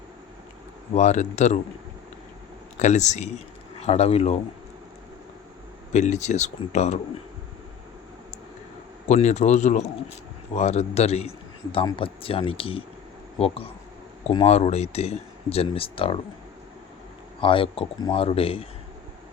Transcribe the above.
వారిద్దరూ కలిసి అడవిలో పెళ్లి చేసుకుంటారు. కొన్ని రోజులు వారిద్దరి దాంపత్యానికి ఒక కుమారుడైతే జన్మిస్తాడు. ఆ యొక్క కుమారుడే.